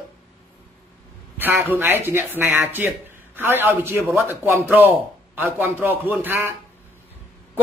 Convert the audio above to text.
ថាខ្លួនឯងជាអ្នកស្នេហាជាតិ ហើយឲ្យប្រជាពលរដ្ឋទៅគ្រប់គ្រង ឲ្យគ្រប់គ្រងខ្លួនថា។